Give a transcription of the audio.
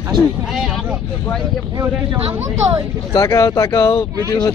তাকাও তাকাও, ভিডিও।